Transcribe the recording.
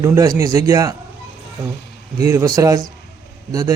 ડુંડાસની જગ્યા વીર વછરાજ દાદા.